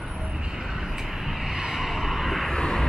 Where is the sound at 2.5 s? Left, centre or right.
Centre.